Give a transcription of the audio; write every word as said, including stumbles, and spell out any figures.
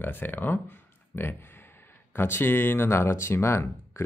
가세요. 네. 가치는 알았지만.